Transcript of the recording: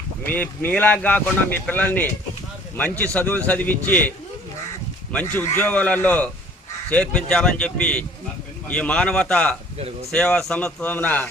మీలా కాకుండా మీ పిల్లల్ని మంచి చదువులు చదివించి మంచి ఉద్యోగాలలో చేర్పించాలని చెప్పి ఈ మానవతా సేవా సంస్థ.